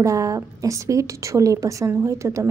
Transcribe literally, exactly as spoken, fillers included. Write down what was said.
થોડા સ્વીટ છોલે પસંદ હોય તો તમે.